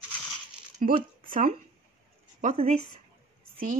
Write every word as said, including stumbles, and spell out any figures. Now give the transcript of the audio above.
Put some, what is this? C.